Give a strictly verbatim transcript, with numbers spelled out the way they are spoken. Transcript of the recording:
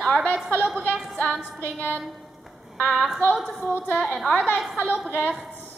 Arbeidsgalop rechts aanspringen. A, grote volte en arbeidsgalop rechts.